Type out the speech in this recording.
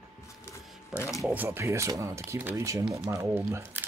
Bring them both up here so I don't have to keep reaching with my old